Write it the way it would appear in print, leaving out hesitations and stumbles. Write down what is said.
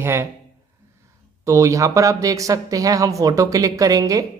हैं। तो यहाँ पर आप देख सकते हैं हम फोटो क्लिक करेंगे।